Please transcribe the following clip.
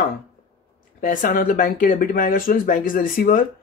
पैसा आना मतलब बैंक के डेबिट में आएगा students, bank is the receiver.